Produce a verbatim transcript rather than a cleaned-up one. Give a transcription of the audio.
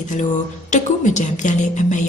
သလို တကုမတန်ပြန်လည်အမှတ်ရ။